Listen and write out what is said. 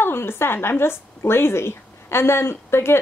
Them to send. I'm just lazy. And then they get